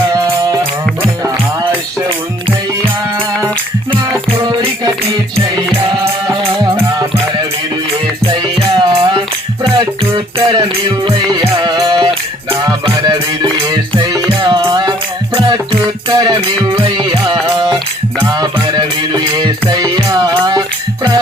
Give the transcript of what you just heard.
ఒక ఆశ ఉందయ్యా, నా కోరిక తీర్చయ్యా. నా మనవిను యేసయ్యా, ప్రత్యుత్తరమివ్వయ్యా. నా మనవిను యేసయ్యా, ప్రత్యుత్తరమివ్వయ్యా. నా మనవిను యేసయ్యా.